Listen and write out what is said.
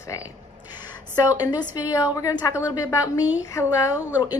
So in this video, we're going to talk a little bit about me. Hello, little